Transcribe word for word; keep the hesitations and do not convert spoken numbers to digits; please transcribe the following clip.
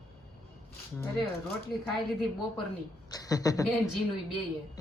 અરે, રોટલી ખાઈ લીધી બપોરની, બેન જીનું બે.